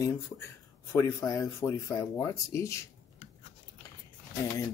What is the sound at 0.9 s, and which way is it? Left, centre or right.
Speech, centre.